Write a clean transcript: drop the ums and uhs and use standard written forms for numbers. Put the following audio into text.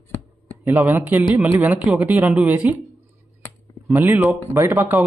ఇలా వెనక్కి వెళ్ళి మళ్ళీ వెనక్కి 1 2 వేసి మళ్ళీ బయట పక్క.